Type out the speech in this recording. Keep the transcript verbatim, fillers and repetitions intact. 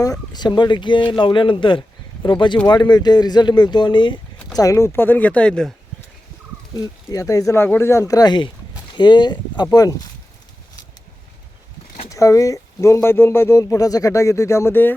शंभर टक्के लावल्यानंतर रोपाची वाढ मिळते, रिझल्ट मिळतो आणि चांगलं उत्पादन घेता येतं. आता याचं लागवडीचं अंतर आहे, हे आपण ज्यावेळी दोन बाय दोन बाय दोन फुटाचा खड्डा घेतो, त्यामध्ये.